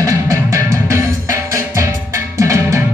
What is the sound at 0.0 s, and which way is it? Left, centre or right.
Music, right.